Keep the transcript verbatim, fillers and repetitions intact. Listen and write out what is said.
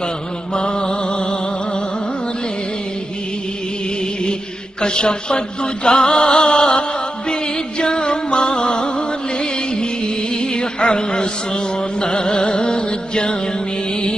कमाले ही कशफ दुजा बेजमाले ही हसन जमी।